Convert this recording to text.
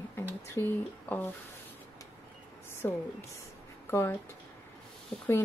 And the Three of Swords. Got the Queen.